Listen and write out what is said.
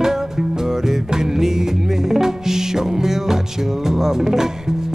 But if you need me, show me that you love me.